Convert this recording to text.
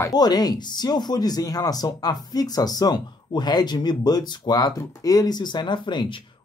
Porém, se eu for dizer em relação à fixação, o Redmi Buds 4 ele se sai na frente.